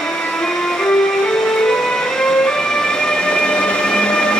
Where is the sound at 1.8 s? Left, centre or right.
Centre.